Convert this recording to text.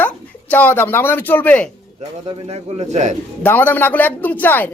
চাওয়া দাম, দামাদামি চলবে? দামাদামি না করলে চার। দামাদামি না করলে একদম চার।